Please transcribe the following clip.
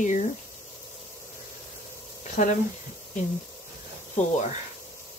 Here, cut them in four.